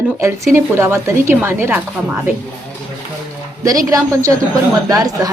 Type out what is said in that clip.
એલસીને પુરાવા તરીકે માન્ય રાખવામાં આવે. દરેક ગ્રામ પંચાયત ઉપર મતદાર સહાય.